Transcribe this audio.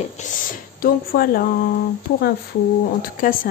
Donc voilà, pour info, en tout cas c'est